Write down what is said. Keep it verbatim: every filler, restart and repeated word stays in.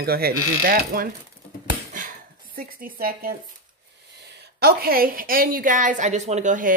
Go ahead and do that one. sixty seconds. Okay, and you guys, I just wanna go ahead.